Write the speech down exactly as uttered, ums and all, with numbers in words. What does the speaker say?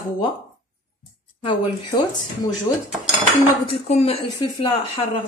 هو ها هو الحوت موجود. كما قلت لكم الفلفله حارة.